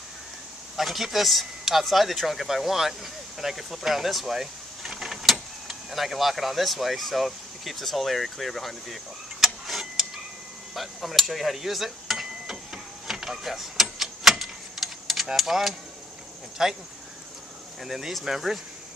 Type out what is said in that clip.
I can keep this outside the trunk if I want, and I can flip it around this way, and I can lock it on this way, so it keeps this whole area clear behind the vehicle. But I'm going to show you how to use it like this. Snap on and tighten, and then these members.